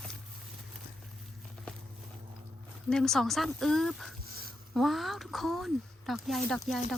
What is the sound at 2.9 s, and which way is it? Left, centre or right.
Speech, centre.